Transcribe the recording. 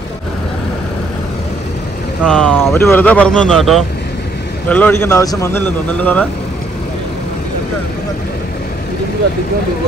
ആ, അവര് വെറുതെ പറഞ്ഞു തന്നാ കേട്ടോ, വെള്ളം ഒഴിക്കേണ്ട ആവശ്യം വന്നില്ലെന്ന് തോന്നുന്നല്ലേ സാറേ?